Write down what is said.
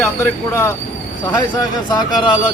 అందరికి కూడా సహాయ సహకారాలు.